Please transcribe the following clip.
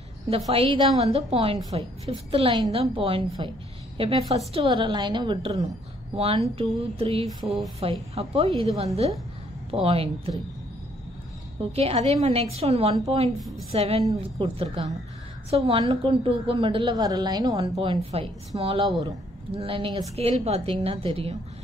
இந்த 5 தான் வந்து 0.5, ஃபிஃப்த் லைன் தான் 0.5. எப்பவுமே ஃபஸ்ட்டு வர லைனை விட்டுறணும். 1 2 3 4 5. அப்போது இது வந்து 0.3. ஓகே, அதே மாதிரி நெக்ஸ்ட் ஒன் 1.7 கொடுத்துருக்காங்க. ஸோ 1க்கும் 2க்கும் மிடில் வர லைன் 1.5 ஸ்மாலாக வரும். நீங்கள் ஸ்கேல் பார்த்தீங்கன்னா தெரியும்.